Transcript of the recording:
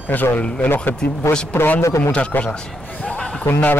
Eso, el objetivo, pues probando con muchas cosas. Con una